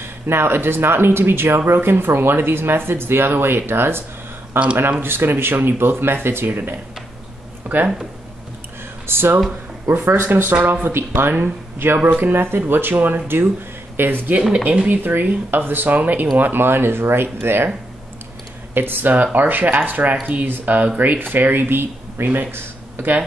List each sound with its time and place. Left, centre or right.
0.0 s speech: right
9.0 s speech: right
11.0 s speech: right
11.3 s speech: right
14.5 s speech: right
14.9 s speech: right
18.7 s speech: right